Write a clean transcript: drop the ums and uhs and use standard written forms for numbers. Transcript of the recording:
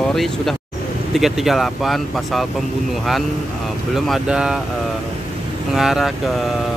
Polri sudah 338 pasal pembunuhan, belum ada mengarah ke.